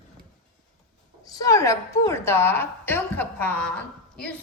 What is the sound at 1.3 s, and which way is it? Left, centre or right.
A woman's voice, centre.